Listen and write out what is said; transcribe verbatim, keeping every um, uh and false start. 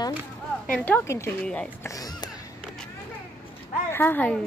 And talking to you guys. Hi.